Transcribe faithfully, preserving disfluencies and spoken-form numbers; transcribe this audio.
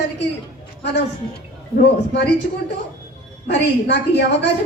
మనం స్మరించుకుంటూ మరి నాకు ఈ అవకాశం.